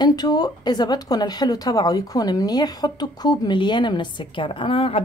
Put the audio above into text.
انتو إذا بدكم الحلو تبعه يكون منيح حطوا كوب مليان من السكر. أنا.